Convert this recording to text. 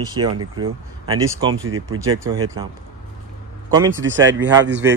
Here on the grille, and this comes with a projector headlamp. Coming to the side, we have this vehicle.